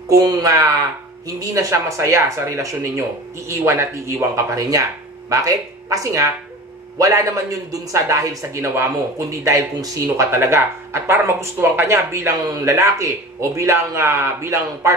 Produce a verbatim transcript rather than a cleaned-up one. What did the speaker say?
Kung uh, hindi na siya masaya sa relasyon ninyo, iiwan at iiwan ka pa rin niya. Bakit? Kasi nga, wala naman yun dun sa dahil sa ginawa mo, kundi dahil kung sino ka talaga. At para magustuhan ka niya bilang lalaki o bilang, uh, bilang partner,